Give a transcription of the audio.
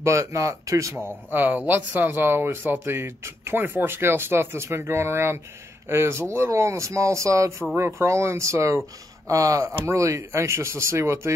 but not too small. Lots of times I always thought the 24 scale stuff that's been going around is a little on the small side for real crawling, so I'm really anxious to see what